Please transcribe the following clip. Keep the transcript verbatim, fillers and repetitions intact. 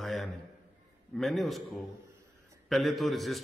नहीं। मैंने उसको पहले तो रेजिस्ट।